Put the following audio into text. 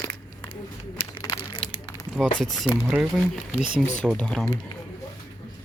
27 гривень, 800 грам.